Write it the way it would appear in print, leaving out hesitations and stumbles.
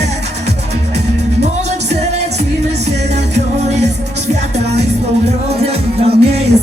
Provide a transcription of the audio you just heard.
Może przelecimy się na koniec świata i z powrotem. Dla mnie jest.